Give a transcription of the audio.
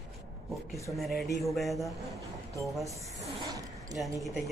Okay, सो मैं ready हो गया था, तो बस जाने की तैयारी।